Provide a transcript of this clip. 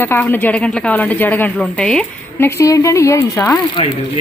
కాకుండా జడగంటలు కావాలంటే జడగంటలు ఉంటాయి. నెక్స్ట్ ఏంటంటే ఇయర్ రింగ్సా? ఇది.